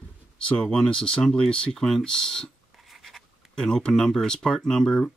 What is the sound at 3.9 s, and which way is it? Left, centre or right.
Speech, centre.